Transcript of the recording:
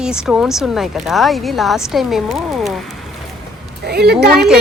ఈ స్టోన్స్ ఉన్నాయి కదా, ఇవి లాస్ట్ టైం మేము.